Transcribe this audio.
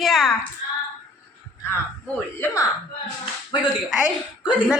ആ. പോയി കൊത്തിക്കോ. ഐ.